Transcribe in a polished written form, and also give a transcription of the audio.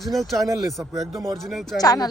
Original China less আপু, একদম original China.